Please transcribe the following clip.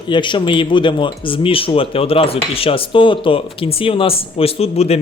Якщо ми її будемо змішувати одразу під час того, то в кінці у нас ось тут буде.